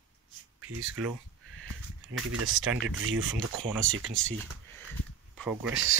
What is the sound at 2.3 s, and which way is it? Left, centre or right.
Speech, right.